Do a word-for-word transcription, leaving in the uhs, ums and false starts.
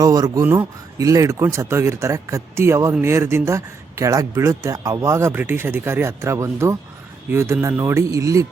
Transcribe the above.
ಬರೋವರೆಗೂ ಇಲ್ಲೇ ಹಿಡ್ಕೊಂಡು ಸತ್ತೋಗಿರ್ತಾರೆ. ಕತ್ತಿ ಯಾವಾಗ ನೇರದಿಂದ ಕೆಳಗೆ ಬೀಳುತ್ತೆ, ಅವಾಗ ಬ್ರಿಟಿಷ್ ಅಧಿಕಾರಿ ಹತ್ರ ಬಂದು ಇದನ್ನು ನೋಡಿ ಇಲ್ಲಿ.